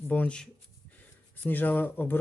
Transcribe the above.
Bądź zniżała obroty.